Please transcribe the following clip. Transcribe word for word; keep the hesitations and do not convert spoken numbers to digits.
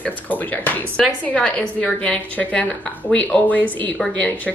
It's Colby Jack cheese. The next thing I got is the organic chicken. We always eat organic chicken.